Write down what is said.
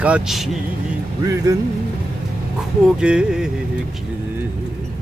같이 울던 고갯길.